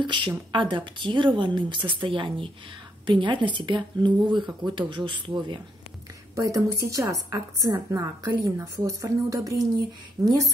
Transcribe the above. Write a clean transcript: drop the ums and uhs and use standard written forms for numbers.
Привыкшим, адаптированным состоянии принять на себя новые какие-то уже условия. Поэтому сейчас акцент на калийно-фосфорные удобрения, не.